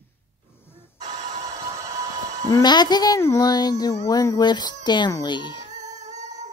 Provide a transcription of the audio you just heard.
Madden and Lund went with Stanley.